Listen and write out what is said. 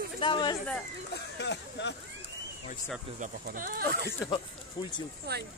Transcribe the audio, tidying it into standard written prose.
Да, можно. Ой, все, пизда, походу. Full tilt.